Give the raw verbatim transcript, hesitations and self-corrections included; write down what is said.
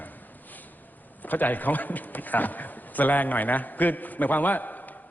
เข้าใจเขา ครับ แสลงหน่อยนะคือหมายความว่า